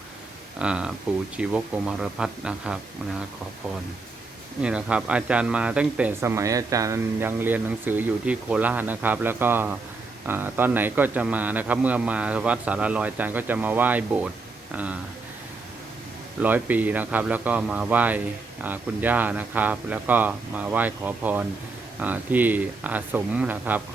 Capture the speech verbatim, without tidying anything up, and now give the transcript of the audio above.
อ่าปู่ชีวกโกมารภัจจ์นะครับนะขอพร นี่นะครับ อาจารย์มาตั้งแต่สมัยอาจารย์ยังเรียนหนังสืออยู่ที่โคราชนะครับ แล้วก็อ่าตอนไหนก็จะมานะครับ เมื่อมาวัดสารลอยอาจารย์ก็จะมาไหว้โบสถ์อ่า ร้อยปีนะครับ แล้วก็มาไหว้อ่าคุณย่านะครับ แล้วก็มาไหว้ขอพร อ่าที่อาสมนะครับ